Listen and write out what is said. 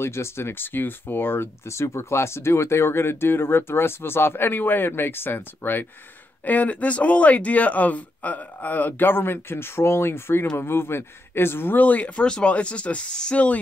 Just an excuse for the superclass to do what they were going to do to rip the rest of us off anyway. It makes sense, right? And this whole idea of government controlling freedom of movement is really, first of all, it's just a silly